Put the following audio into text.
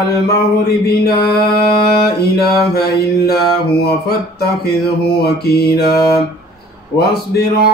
والمغرب لا إله إلا هو فاتخذه وكيلا. واصبر.